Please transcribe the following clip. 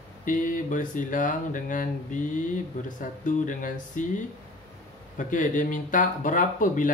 A bersilang dengan B bersatu dengan C. Okey, dia minta berapa bilangan.